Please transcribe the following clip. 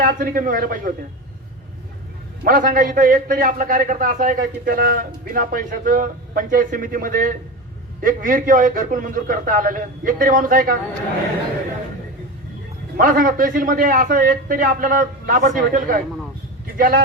अडचणी कमी व्हायला पाहिजे होत्या. मला सांगा, इथं एक तरी आपला कार्यकर्ता असा आहे का की त्याला बिना पैशाचं पंचायत समितीमध्ये एक विहीर किंवा एक घरकुल मंजूर करता आलेलं एक तरी माणूस आहे का? मला सांगा, तहसीलमध्ये असं एक तरी आपल्याला लाभार्थी भेटेल का की ज्याला?